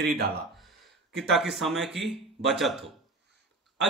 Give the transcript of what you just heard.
डाला कि ताकि समय की बचत हो। अब।